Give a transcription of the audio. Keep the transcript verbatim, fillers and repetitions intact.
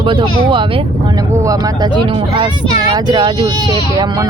બધો બહુ આવે અને બહુ આ માતાજીનું હાસ ને હાજરા હાજુર છે કે આમ.